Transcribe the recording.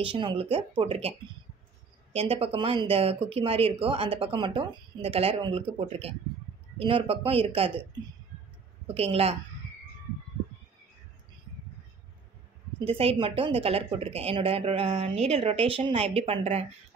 உங்களுக்கு போட்டிருக்கேன். எந்த பக்கமாக இந்த குக்கி மாதிரி இருக்கோ அந்த பக்கம் மட்டும் இந்த கலர் உங்களுக்கு போட்டிருக்கேன். இன்னொரு பக்கம் இருக்காது. ஓகேங்களா? இந்த சைடு மட்டும் இந்த கலர் போட்டிருக்கேன். என்னோடய நீடில் ரொட்டேஷன் நான் எப்படி பண்ணுறேன்.